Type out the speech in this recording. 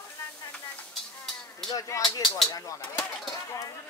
你这金花蟹多少钱装的？